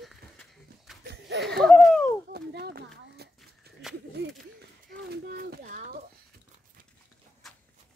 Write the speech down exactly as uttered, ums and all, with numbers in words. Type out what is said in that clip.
Không đau đau. Không đau đau.